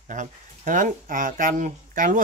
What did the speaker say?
นะครับฉะนั้นการรั่ว